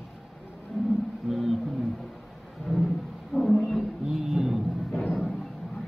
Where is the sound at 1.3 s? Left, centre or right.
Centre.